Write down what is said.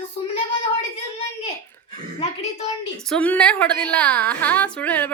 ಸುಮ್ಮನೆ ಬಂದು ಹೊಡಿತಿದ್ರು ನಂಗೆ ಲಕಡಿ ತಗೊಂಡಿ. ಸುಮ್ಮನೆ ಹೊಡೆದಿಲ್ಲ. ಹಾ, ಸುಳ್ಳು ಹೇಳ್ಬೇಡ.